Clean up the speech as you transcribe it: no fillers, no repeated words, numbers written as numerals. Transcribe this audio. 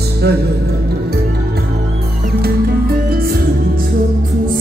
상처.